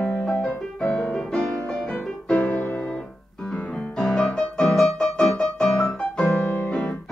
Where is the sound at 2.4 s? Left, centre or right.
Left.